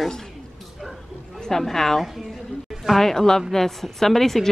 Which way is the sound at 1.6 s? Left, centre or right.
Centre.